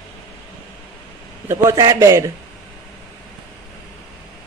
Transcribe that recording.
Get up out a bed.